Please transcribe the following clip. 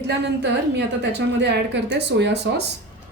घेतल्यानंतर मी आता त्याच्यामध्ये ॲड करते सोया सॉस.